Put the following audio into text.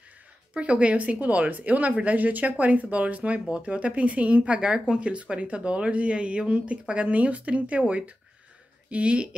Porque eu ganhei os 5 dólares. Eu, na verdade, já tinha 40 dólares no Ibotta. Eu até pensei em pagar com aqueles 40 dólares e aí eu não tenho que pagar nem os 38. E